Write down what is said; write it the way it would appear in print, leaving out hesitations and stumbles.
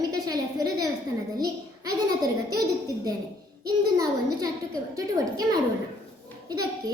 ಪ್ರಾಥಮಿಕ ಶಾಲೆಯ ಸೂರ್ಯ ದೇವಸ್ಥಾನದಲ್ಲಿ 5ನೇ ತರಗತಿ ಓದುತ್ತಿದ್ದೇನೆ. ಇಂದು ನಾವೊಂದು ಚಟುವಟಿಕೆ ಮಾಡೋಣ. ಇದಕ್ಕೆ.